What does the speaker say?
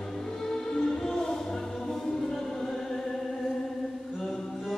Tu boca como un grano de cacao.